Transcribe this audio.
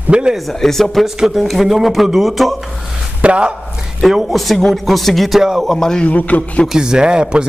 Beleza, esse é o preço que eu tenho que vender o meu produto pra eu conseguir ter a margem de lucro que eu quiser, por